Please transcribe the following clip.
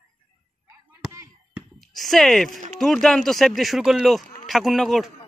Save, দুর্দান্ত save দিয়ে শুরু করলো ঠাকুরনগর।